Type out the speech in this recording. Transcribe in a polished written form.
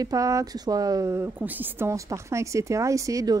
Pas, que ce soit consistance, parfum, etc. Essayez de